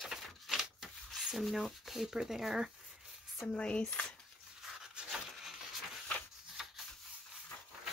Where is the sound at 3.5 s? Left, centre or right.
Left.